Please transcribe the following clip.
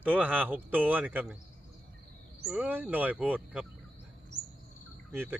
ตัวห้าหกตัวนี่ครับนี่ เอ้ย น้อยโพดครับ มีแต่